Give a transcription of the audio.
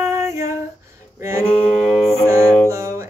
Ready, set, low.